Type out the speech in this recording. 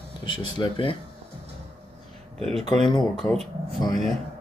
Też jest lepiej. Też kolejny walkout. Fajnie.